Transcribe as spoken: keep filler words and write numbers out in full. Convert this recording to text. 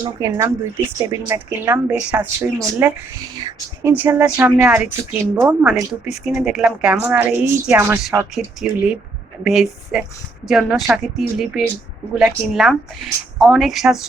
কিনলাম, দুই piece table mat কিনলাম বেশ সাশ্রয়ী মূল্যে। ইনশাল্লাহ সামনে আর একটু কিনবো, মানে দু পিস কিনে দেখলাম কেমন। আর এই যে আমার শখের টিউলিপ ভেজ জন্য শখের টিউলিপের গুলা কিনলাম, অনেক সাশ্রয়ী।